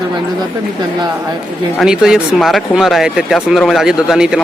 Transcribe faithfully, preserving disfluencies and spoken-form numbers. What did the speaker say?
बांधलं जातं. मी त्यांना आणि इथं एक स्मारक होणार आहे, तर त्या संदर्भामध्ये अजितदादांनी त्यांना.